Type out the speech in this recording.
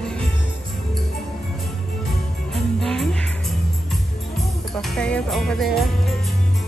And then the buffet is over there.